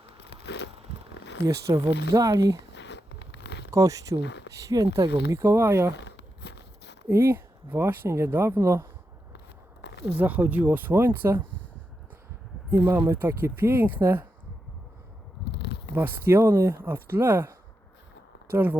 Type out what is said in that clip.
Jeszcze w oddali kościół Świętego Mikołaja i właśnie niedawno zachodziło słońce i mamy takie piękne bastiony, a w tle czerwone.